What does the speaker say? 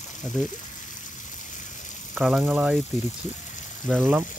അത് കളങ്ങളായി തിരിച്ച് വെള്ളം.